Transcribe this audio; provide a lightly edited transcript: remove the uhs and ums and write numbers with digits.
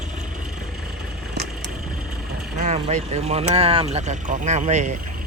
กรอกน้ำไว้เติมหม้อน้ำแล้วก็กรอกน้ำไว้